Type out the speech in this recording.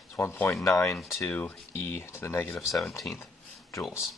It's 1.92 e to the negative 17th joules.